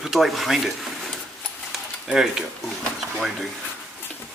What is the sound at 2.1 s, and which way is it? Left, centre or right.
Speech, centre.